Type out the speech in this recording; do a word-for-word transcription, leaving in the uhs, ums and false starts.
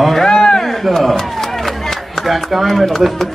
All right, Amanda. Jack Diamond, Elizabeth.